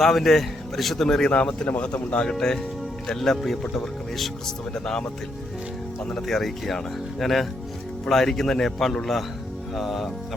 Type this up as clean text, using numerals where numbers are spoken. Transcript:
കർത്താവിന്റെ പരിശുദ്ധമേറിയ നാമത്തിന്റെ മഹത്വം ഉണ്ടാകട്ടെ. എന്റെ എല്ലാ പ്രിയപ്പെട്ടവർക്കും യേശു ക്രിസ്തുവിന്റെ നാമത്തിൽ വന്ദനത്തെ അറിയിക്കുകയാണ്. ഞാൻ ഇപ്പോഴായിരിക്കുന്ന നേപ്പാളിലുള്ള